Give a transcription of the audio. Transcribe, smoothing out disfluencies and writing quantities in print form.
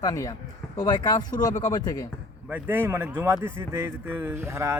তানিয়া। তো ভাই, কাজ শুরু হবে কবে থেকে? ভাই দেই মানে জমা দিছি, দেই যদি হারা।